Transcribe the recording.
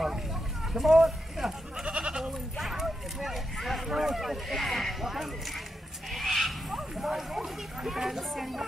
Come on.